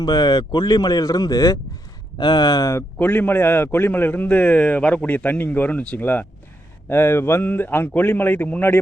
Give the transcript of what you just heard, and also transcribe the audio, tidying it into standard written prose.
நம்ம கொல்லிமலையிலிருந்து வரக்கூடிய தண்ணி இங்கே வரும்னு வச்சுங்களேன். வந்து அங்கே கொல்லிமலைக்கு முன்னாடியே.